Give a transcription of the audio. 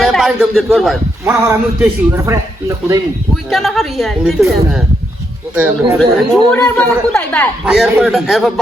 পানি দম দিয়ে করবা। মনে হয় আমি উঠতেছি, এরপরে কোথায়? উই কেন হারিয়ে? হ্যাঁ। জোরে বলে কোথায় ভাই? এরপর।